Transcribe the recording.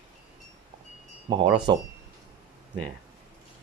มหรสพ เนี่ย